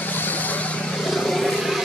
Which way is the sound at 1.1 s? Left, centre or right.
Centre.